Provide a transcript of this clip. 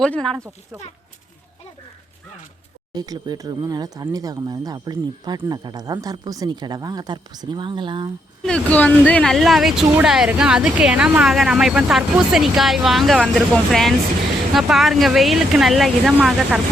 Original நாடன் soap. பைக்கில் போயிட்டு இருக்கும்போது நல்லா தண்ணி தாகமாக இருந்து அப்படி நிப்பாட்டின கடை தான் தர்பூசணி கடை. வாங்க தர்பூசணி வாங்கலாம். இதுக்கு வந்து நல்லாவே சூடாக இருக்கும். அதுக்கு இனமாக நம்ம இப்போ தர்பூசணிக்காய் வாங்க வந்திருக்கோம் ஃப்ரெண்ட்ஸ். இங்கே பாருங்கள், வெயிலுக்கு நல்லா இதமாக.